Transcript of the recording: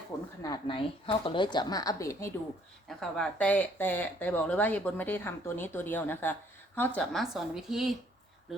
ผลขนาดไหนเฮาก็เลยจะมาอัปเดตให้ดูนะคะว่าแต่บอกเลยว่ายายบนไม่ได้ทำตัวนี้ตัวเดียวนะคะเฮาจะมาสอนวิธี หรือ